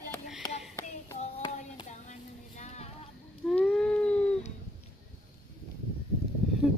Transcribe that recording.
Yung plastic, oo, yung dangan na nila.